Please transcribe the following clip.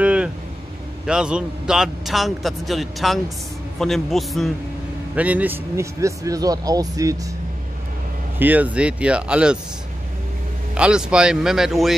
Ja, so ein da Tank, das sind ja die Tanks von den Bussen. Wenn ihr nicht wisst, wie das so aussieht, hier seht ihr alles. Alles bei Mehmet OE.